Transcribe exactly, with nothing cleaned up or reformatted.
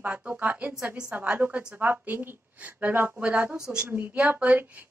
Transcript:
बातों का, इन सभी सवालों का जवाब देंगी? वेल, मैं आपको बता दूं, सोशल मीडिया पर।